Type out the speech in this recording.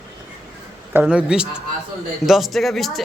কারণ ওই 20 10 টাকা 20।